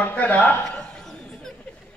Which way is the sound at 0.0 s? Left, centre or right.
Left.